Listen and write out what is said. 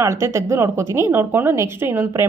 ಅಳತೆ ತೆಗೆದು ನೋಡ್ಕೋತೀನಿ. ನೋಡಿಕೊಂಡು ನೆಕ್ಸ್ಟು ಇನ್ನೊಂದು ಫ್ರೈ.